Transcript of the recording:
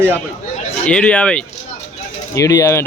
750, 750.